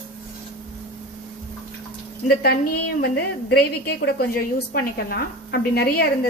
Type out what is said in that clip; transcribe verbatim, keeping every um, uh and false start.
இந்த தண்ணியையும் வந்து கிரேவிக்கே கூட கொஞ்சம் யூஸ் பண்ணிக்கலாம். அப்படி நிறைய இருந்தது.